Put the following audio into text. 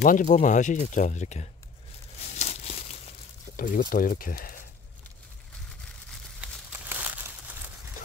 만져보면 아시겠죠? 이렇게. 또 이것도 이렇게.